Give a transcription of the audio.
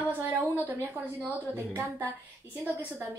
Vas a ver a uno, terminás conociendo a otro, te encanta. Y siento que eso también.